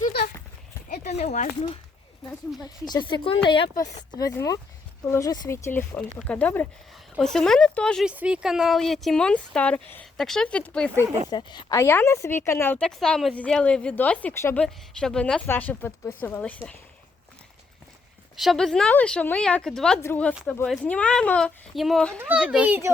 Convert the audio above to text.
Тут это не важно. Нашим подписчикам. Сейчас, секунда, я возьму, положу свій телефон, поки добре. Ось у мене теж свій канал є, Тімон Стар. Так що підписуйтеся. А я на свій канал так само зроблю відосик, щоб на Сашу підписувалися. Щоб знали, що ми як два друга з тобою знімаємо йому відосики.